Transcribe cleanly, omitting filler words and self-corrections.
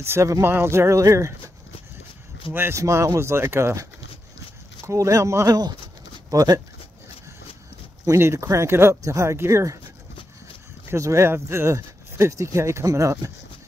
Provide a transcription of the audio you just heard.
7 miles earlier. The last mile was like a cool down mile, but we need to crank it up to high gear because we have the 50K coming up.